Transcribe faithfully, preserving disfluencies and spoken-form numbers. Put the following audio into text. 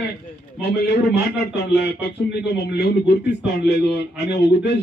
మమ్మల్ని ఎవరు మాట్లాడుతా ఉండలే, పక్షం నీకు మమ్మల్ని ఎవరు గుర్తిస్తా ఉండలేదు అనే ఒక ఉద్దేశం.